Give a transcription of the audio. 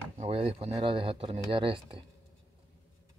Me voy a disponer a desatornillar este.